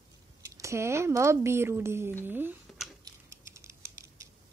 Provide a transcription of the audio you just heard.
Oke, bawa biru di sini.